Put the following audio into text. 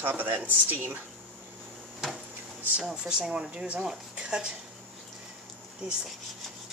Top of that and steam. So first thing I want to do is I want to cut these.